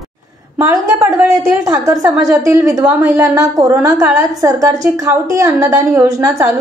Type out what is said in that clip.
म्हाळुंगे पडवळ येथील ठाकर समाजातील विधवा महिलांना कोरोना काळात सरकारची खावटी अन्नदान योजना चालू.